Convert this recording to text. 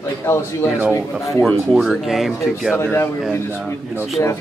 You know, a four-quarter game together, and you know, so.